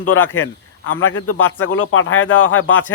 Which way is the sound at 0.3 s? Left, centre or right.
Left.